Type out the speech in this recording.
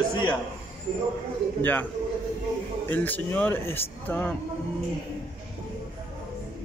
Decía. Ya. El señor está.